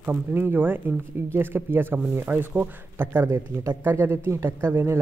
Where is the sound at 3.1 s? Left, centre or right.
Right.